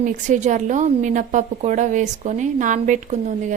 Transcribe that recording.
Mixie జార్లో మినప్పప్పు కూడా వేసుకొని నానబెట్టుకుంది ఉంది.